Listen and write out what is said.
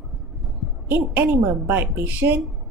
In animal bite patient,